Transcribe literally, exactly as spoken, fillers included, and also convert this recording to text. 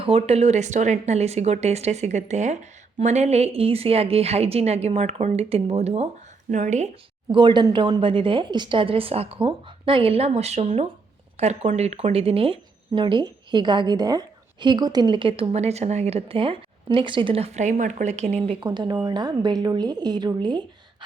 Hotel ರೆಸ್ಟೋರೆಂಟ್ನಲ್ಲಿ ಸಿಗೋ ಟೇಸ್ಟೇ ಸಿಗುತ್ತೆ. ಮನೇಲಿ ಈಸಿಯಾಗಿ ಹೈಜೀನಾಗಿ ಮಾಡ್ಕೊಂಡು ತಿನ್ಬೋದು. ನೋಡಿ, ಗೋಲ್ಡನ್ ಬ್ರೌನ್ ಬಂದಿದೆ. ಇಷ್ಟಾದರೆ ಸಾಕು. ನಾ ಎಲ್ಲ ಮಶ್ರೂಮ್ನು ಕರ್ಕೊಂಡು ಇಟ್ಕೊಂಡಿದ್ದೀನಿ. ನೋಡಿ, ಹೀಗಾಗಿದೆ. ಹೀಗೂ ತಿನ್ನಲಿಕ್ಕೆ ತುಂಬಾ ಚೆನ್ನಾಗಿರುತ್ತೆ. ನೆಕ್ಸ್ಟ್ ಇದನ್ನು ಫ್ರೈ ಮಾಡ್ಕೊಳ್ಳೋಕ್ಕೆ ಏನೇನು ಬೇಕು ಅಂತ ನೋಡೋಣ. ಬೆಳ್ಳುಳ್ಳಿ, ಈರುಳ್ಳಿ.